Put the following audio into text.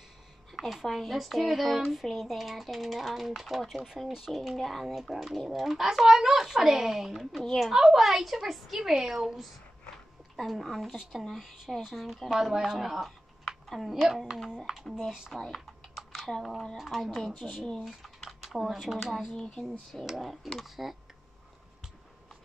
If I do, There's two of them. Hopefully they add in the portal thing so you can do it, and they probably will. That's why I'm not cutting. Yeah. Oh, way to risky reels. I'm just gonna show something. By the way, I'm up. Yep. This like teleport, I did just use portals, as you can see. Wait one sec.